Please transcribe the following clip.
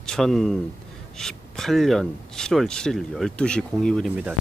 2018년 7월 7일 12시 02분입니다.